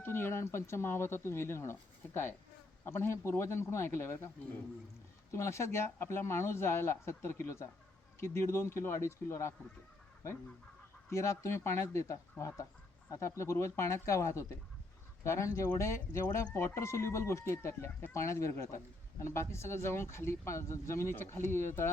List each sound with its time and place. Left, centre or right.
0.0 s speech: left
5.3 s speech: left
11.1 s speech: left